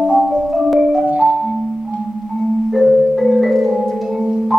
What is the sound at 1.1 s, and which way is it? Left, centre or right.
Marimba, right.